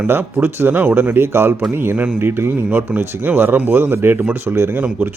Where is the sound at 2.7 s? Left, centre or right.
Right.